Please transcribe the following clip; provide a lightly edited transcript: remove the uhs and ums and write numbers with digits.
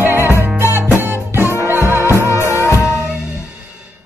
Yeah, da, da, da, da.